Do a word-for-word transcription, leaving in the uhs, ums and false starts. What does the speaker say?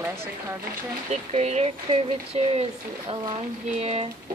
Lesser curvature. The greater curvature is along here.